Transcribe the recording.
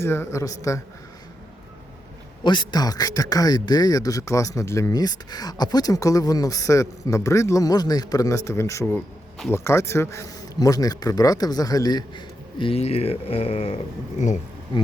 Росте. Ось так, така ідея дуже класна для міст. А потім, коли воно все набридло, можна їх перенести в іншу локацію, можна їх прибрати взагалі і ну,